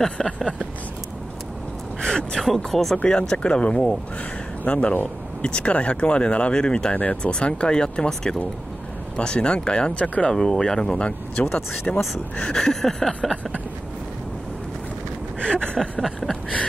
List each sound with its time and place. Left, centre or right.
0.0 s speech: centre
2.0 s speech: centre
3.1 s speech: centre
10.0 s speech: left
10.3 s speech: centre
12.6 s speech: centre
15.4 s a sound: centre
15.8 s speech: centre